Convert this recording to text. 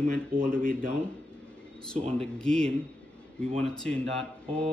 Went all the way down. So on the gain, we want to turn that all.